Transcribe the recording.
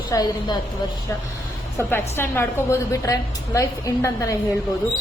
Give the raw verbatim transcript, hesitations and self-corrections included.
ಐದರಿಂದ ಹತ್ತು ವರ್ಷ ಸ್ವಲ್ಪ ಎಕ್ಸ್ಟೆಂಡ್ ಮಾಡ್ಕೋಬೋದು, ಬಿಟ್ಟರೆ ಲೈಫ್ ಎಂಡ್ ಅಂತಲೇ ಹೇಳ್ಬೋದು.